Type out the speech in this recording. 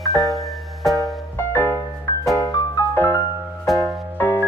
(no speech)